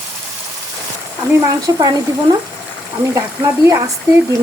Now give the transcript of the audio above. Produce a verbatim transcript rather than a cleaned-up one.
আমি মাংস পানি দিব না, আমি ঢাকনা দিয়ে আস্তে।